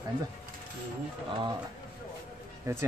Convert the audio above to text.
खाइन्छ। यो चाहिँ।